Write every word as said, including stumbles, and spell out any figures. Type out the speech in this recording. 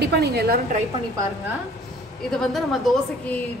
கண்டிப்பாக நீங்கள் எல்லோரும் ட்ரை பண்ணி பாருங்கள். இது வந்து நம்ம தோசைக்கு,